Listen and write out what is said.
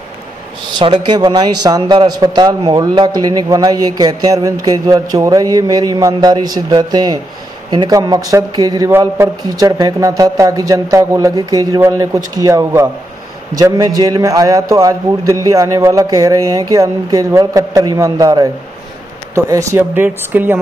सड़कें बनाई, शानदार अस्पताल, मोहल्ला क्लिनिक बनाई। ये कहते हैं अरविंद केजरीवाल चोर है, ये मेरी ईमानदारी से डरते हैं। इनका मकसद केजरीवाल पर कीचड़ फेंकना था ताकि जनता को लगे केजरीवाल ने कुछ किया होगा। जब मैं जेल में आया तो आज पूरी दिल्ली आने वाला कह रहे हैं कि अरविंद केजरीवाल कट्टर ईमानदार है। तो ऐसी अपडेट्स के लिए।